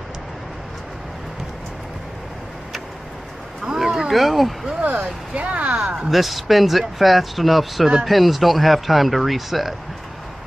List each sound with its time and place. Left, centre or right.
3.6 s a sound: centre
4.1 s speech: centre
5.3 s speech: right
6.0 s speech: centre